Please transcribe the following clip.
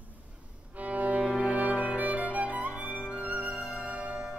(no speech)